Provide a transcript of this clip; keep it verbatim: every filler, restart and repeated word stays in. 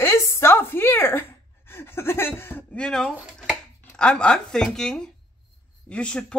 Is stuff here. You know, I'm, I'm thinking you should